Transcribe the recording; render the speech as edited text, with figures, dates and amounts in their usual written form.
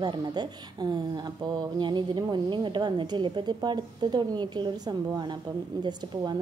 വരണത്. അപ്പോൾ ഞാൻ ഇതിന് മുന്നേ ഇങ്ങോട്ട് വന്നിട്ടില്ല. ഇപ്പോൾ ഇതിപ്പോൾ അടുത്ത് തുടങ്ങിയിട്ടുള്ളൊരു സംഭവമാണ്. അപ്പം ജസ്റ്റ് പോകാമെന്ന്.